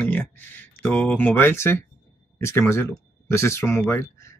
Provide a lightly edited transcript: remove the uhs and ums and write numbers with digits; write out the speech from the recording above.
नहीं है। तो मोबाइल से इसके मज़े लो। This is from mobile.